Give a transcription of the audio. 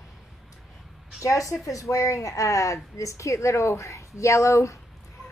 Joseph is wearing this cute little yellow